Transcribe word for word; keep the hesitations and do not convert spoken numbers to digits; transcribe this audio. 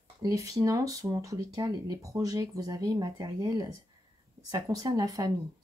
Les finances, ou en tous les cas, les, les projets que vous avez matériels, ça concerne la famille.